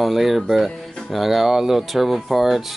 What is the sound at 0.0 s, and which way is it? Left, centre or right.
Speech, centre.